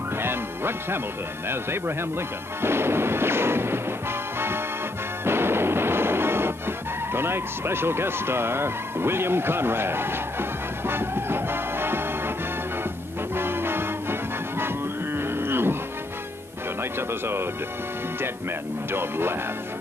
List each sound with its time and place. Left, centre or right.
0.2 s music: right
1.5 s speech: right
5.2 s music: right
7.2 s speech: right
10.9 s music: right
13.4 s music: right
15.1 s a sound: right
18.9 s speech: right